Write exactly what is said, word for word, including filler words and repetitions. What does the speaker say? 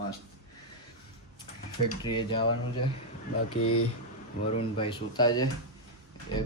મસ્ત ફેક્ટરીએ જવાનું છે. બાકી વરુણભાઈ સૂતા છે. એ.